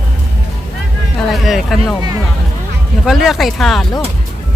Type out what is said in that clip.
อะไรเอ่ยขนมเหรอหนูก็เลือกใส่ถาดลูก